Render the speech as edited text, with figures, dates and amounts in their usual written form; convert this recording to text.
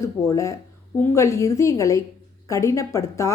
போல உங்கள் இருதயங்களை கடினப்படுத்தா.